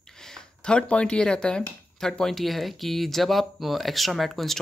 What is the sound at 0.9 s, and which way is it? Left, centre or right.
Speech, left.